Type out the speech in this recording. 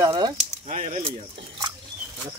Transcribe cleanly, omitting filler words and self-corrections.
यार। हाँ यार, लिया।